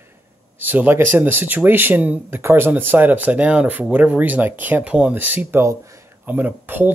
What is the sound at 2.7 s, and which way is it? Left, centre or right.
Speech, right.